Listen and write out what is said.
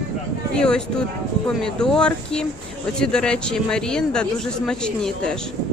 І ось тут помідорки. Оці, до речі, Марінда дуже смачні теж.